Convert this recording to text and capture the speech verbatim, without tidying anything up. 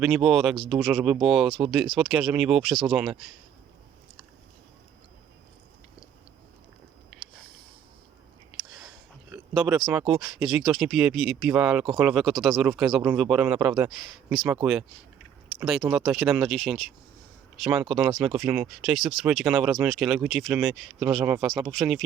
Nie było tak dużo, żeby było słody, słodkie, żeby nie było przesłodzone. Dobre w smaku. Jeżeli ktoś nie pije pi piwa alkoholowego, to ta zerówka jest dobrym wyborem, naprawdę mi smakuje. Daję tą notę siedem na dziesięć. Siemanko, do następnego filmu. Cześć, subskrybujcie kanał wraz z myszkiem, lajkujcie filmy. Zapraszam was na poprzedni film.